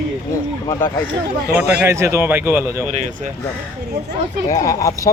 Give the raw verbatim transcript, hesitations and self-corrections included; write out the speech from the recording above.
তোমারটা খাইছে। তোমারটা খাইছে, তোমার ভাগ্য ভালো, যাও। পড়ে গেছে। আচ্ছা।